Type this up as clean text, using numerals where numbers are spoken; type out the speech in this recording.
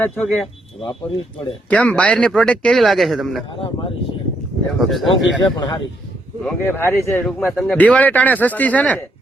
છો કે? વાપરવી જ પડે. કેમ, બહારની પ્રોડક્ટ કેવી લાગે છે તમને? સારા મારી છે. એવું છે. મોંઘી છે પણ સારી. મોંઘી ભારી છે, ટૂંકમાં તમને. દિવાળી ટાણે સસ્તી છે ને?